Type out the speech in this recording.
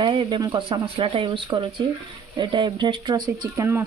ଏବେ ମୁଁ କଷା ମସଲାଟା ୟୁଜ୍ କରୁଛି। ଏଇଟା ଏଭରେଷ୍ଟର ସେଇ ଚିକେନ୍।